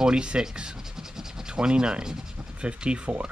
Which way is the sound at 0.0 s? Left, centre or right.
Right.